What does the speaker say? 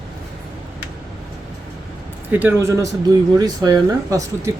এটার ওজন আছে 2 ভরি 6 আনা 5 রত্তি।